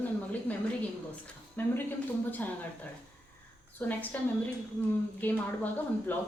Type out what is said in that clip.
ನನ್ನ ಮಗಳಿಗೆ memory ಗೇಮ್ಗೋಸ್ಕರ. Memory game ತುಂಬ ಚೆನ್ನಾಗಿ ಆಡ್ತಾಳೆ. So next time memory game ಆಡುವಾಗ ಒಂದು ವ್ಲಾಗ್.